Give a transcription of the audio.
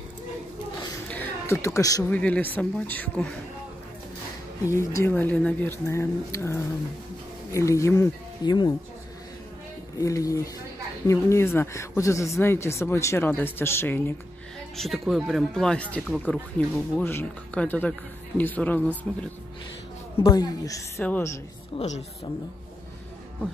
Тут только что вывели собачку. Ей делали, наверное, или ему, или ей. Не знаю. Вот это, знаете, собачья радость, ошейник. Что такое прям пластик вокруг него, боже. Какая-то так несуразно смотрит. Боишься, ложись, ложись со мной. Ой.